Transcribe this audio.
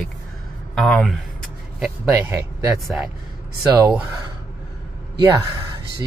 But hey, that's that. So, yeah, she.